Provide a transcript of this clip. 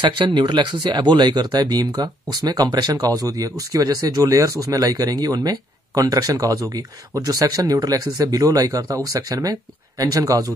Section neutral axis से अबो लाई करता है बीम का, उसमें कंप्रेशन कॉज होती है, उसकी वजह से जो लेयर्स उसमें लाई करेंगी उनमें कंट्रैक्शन कॉज होगी, और जो section neutral axis से बिलो लाई करता है उस सेक्शन में टेंशन कॉज होती है।